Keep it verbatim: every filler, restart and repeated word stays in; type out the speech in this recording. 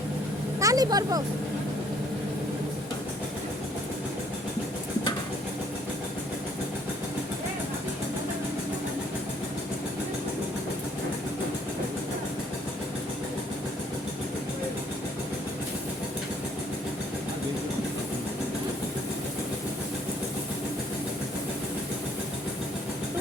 কালি পড়বো।